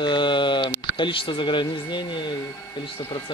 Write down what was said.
Количество загрязнений, количество процентов.